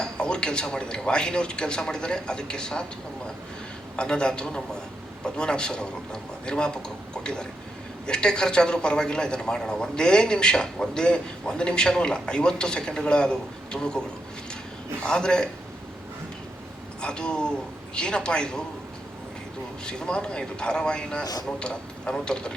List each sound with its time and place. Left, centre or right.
0.0 s a man's voice: centre
3.9 s a man's voice: centre
15.0 s a man's voice: centre
17.0 s a man's voice: centre
19.8 s a man's voice: centre